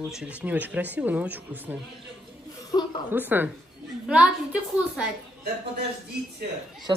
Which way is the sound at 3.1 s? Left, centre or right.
Centre.